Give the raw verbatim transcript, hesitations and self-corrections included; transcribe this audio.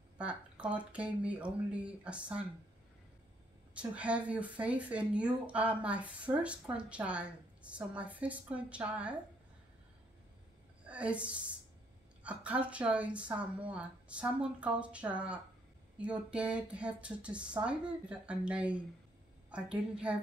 But God gave me only a son. To have your faith, and you are my first grandchild. So my first grandchild is a culture in Samoa. Samoan culture, your dad have to decide a name. I didn't have.